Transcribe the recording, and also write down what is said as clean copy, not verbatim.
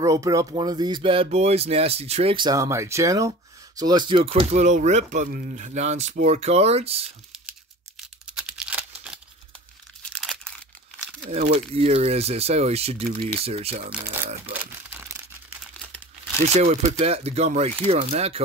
Open up one of these bad boys, Nasty Tricks, on my channel. So let's do a quick little rip of non-sport cards. And what year is this? I always should do research on that, but wish I would put the gum right here on that card.